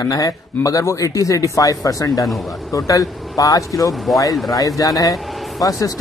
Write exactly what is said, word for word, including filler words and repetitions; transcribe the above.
है, मगर वो अस्सी से पचासी परसेंट डन होगा। टोटल पाँच kilo boiled rice जाना है। फर्स्ट।